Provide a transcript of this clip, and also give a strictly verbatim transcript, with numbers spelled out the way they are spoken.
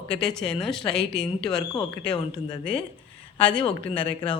ఒకటే చేను స్ట్రైట్ ఇంటి వరకు ఒకటే ఉంటుంది అది. అది ఒకటిన్నర ఎకరా.